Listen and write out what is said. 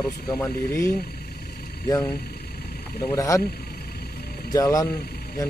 Sukamandiri yang mudah-mudahan jalan yang